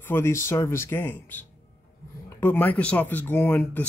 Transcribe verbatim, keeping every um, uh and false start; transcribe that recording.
for these service games. But Microsoft is going the